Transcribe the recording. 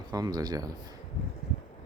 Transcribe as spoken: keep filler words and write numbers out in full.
Hamza gəlib.